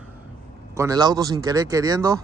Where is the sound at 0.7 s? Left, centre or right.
Centre.